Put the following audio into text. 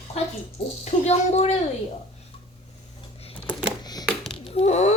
화지 옥토경보레의.